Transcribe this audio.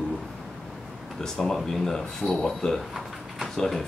The stomach being full of water, so I can.